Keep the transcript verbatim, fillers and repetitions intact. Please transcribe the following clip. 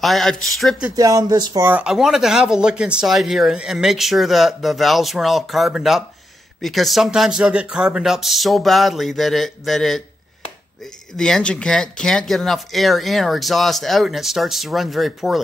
I, I've stripped it down this far. I wanted to have a look inside here and, and make sure that the valves weren't all carboned up, because sometimes they'll get carboned up so badly that it that it the engine can't can't get enough air in or exhaust out, and it starts to run very poorly.